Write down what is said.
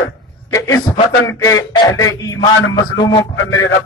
कि इस वतन के अहले ईमान मजलूमों पर मेरे रब।